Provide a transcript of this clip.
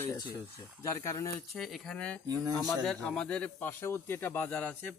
হয়েছে, যার কারণে হচ্ছে এখানে আমাদের পার্শ্ববর্তী একটা বাজার আছে।